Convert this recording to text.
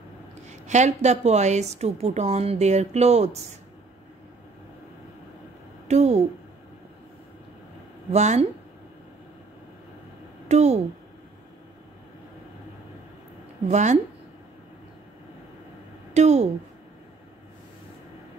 Help the boys to put on their clothes. 2, 1, 2, 1, 2.